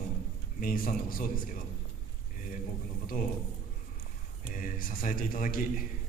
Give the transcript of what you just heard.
メインスタンドもそうですけど、僕のことを、支えていただき。